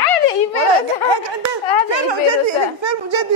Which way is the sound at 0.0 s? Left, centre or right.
Left.